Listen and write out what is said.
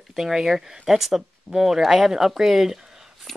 Thing right here. That's the motor. I haven't upgraded.